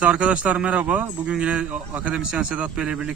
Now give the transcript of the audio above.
Arkadaşlar merhaba. Bugün yine akademisyen Sedat Bey ile birlikte.